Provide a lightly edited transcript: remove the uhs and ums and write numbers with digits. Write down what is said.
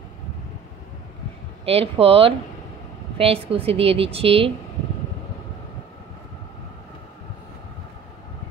এরপর পেঁয়াজ কুচি দিয়ে দিচ্ছি।